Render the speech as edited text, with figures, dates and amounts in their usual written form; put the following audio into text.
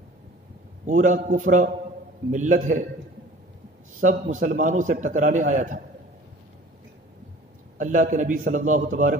पूरा कुफ्र मिल्लत है, सब मुसलमानों से टकराने आया था। अल्लाह के नबी सल्लल्लाहु तबारक।